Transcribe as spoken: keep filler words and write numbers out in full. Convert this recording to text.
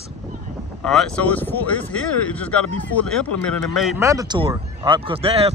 All right, so it's full, it's here. It just gotta be fully implemented and made mandatory. All right, because that has